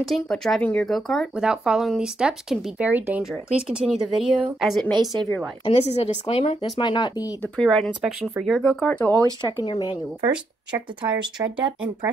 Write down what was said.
But driving your go-kart without following these steps can be very dangerous. Please continue the video as it may save your life. And this is a disclaimer, this might not be the PreRide inspection for your go-kart, so always check in your manual. First, check the tire's tread depth and pressure.